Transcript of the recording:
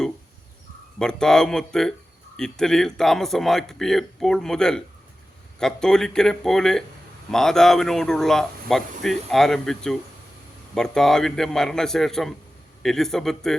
ഭർത്താവുമൊത്ത് ഇറ്റലിയിൽ താമസമാക്കിയപ്പോൾ മുതൽ കത്തോലിക്കരെ പോലെ മാതാവിനോടുള്ള ഭക്തി ആരംഭിച്ചു. ഭർത്താവിന്റെ മരണശേഷം എലിസബത്ത്.